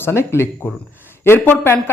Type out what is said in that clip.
অপশানে ক্লিক করুন। এরপর প্যান।